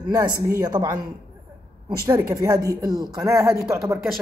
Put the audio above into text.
الناس اللي هي طبعا مشتركة في هذه القناة. هذه تعتبر.